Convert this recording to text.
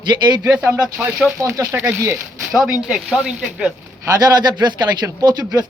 যে এই ড্রেস আমরা 650 টাকা দিয়ে, সব ইনটেক, সব ইনটেক ড্রেস, হাজার হাজার ড্রেস কালেকশন, প্রচুর ড্রেস।